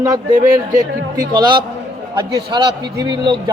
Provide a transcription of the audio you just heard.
জগন্নাথ দেবের যে কীর্তিকলাপ আজকে সারা পৃথিবীর লোক।